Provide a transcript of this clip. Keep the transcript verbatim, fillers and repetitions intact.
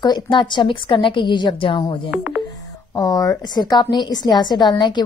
को इतना अच्छा मिक्स करना है कि ये यकजा हो जाए। और सिरका आपने इस लिहाज से डालना है कि।